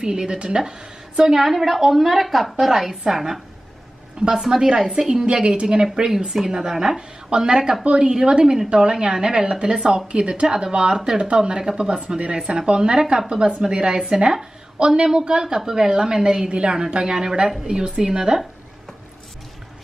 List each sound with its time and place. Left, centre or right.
0.0 s a woman's voice: centre
1.3 s a woman's voice: centre
7.0 s a woman's voice: right